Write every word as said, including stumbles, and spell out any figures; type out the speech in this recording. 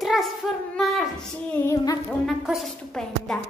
Trasformarsi, una, una cosa stupenda.